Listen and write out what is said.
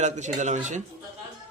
लागतं शेजारला म्हणजे.